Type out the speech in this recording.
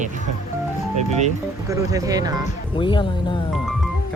ไปดูดิ ก็ดูเท่ๆนะ อุ้ยอะไรน่ะ